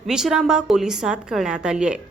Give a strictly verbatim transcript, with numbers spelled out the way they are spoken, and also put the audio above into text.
विश्रामबाग पोलिसात करण्यात आली आहे.